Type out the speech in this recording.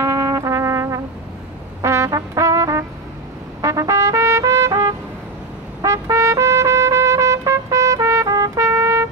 (no speech)